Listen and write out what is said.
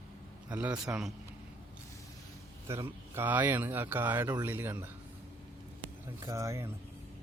നല്ല രസമാണ്. ഇത്തരം കായാണ്. ആ കായയുടെ ഉള്ളിൽ കണ്ട ഇത്തരം കായാണ്.